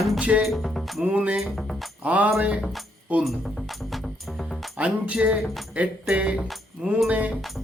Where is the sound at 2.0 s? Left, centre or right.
Right.